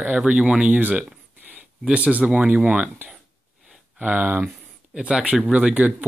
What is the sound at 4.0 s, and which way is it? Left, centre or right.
Speech, right.